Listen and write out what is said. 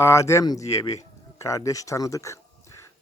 Adem diye bir kardeş tanıdık.